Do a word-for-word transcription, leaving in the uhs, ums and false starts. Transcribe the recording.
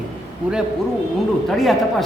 પૂરેપૂરું ઊંડું તળિયા તપાસ.